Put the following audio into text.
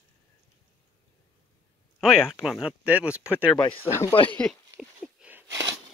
Oh yeah, come on. That was put there by somebody.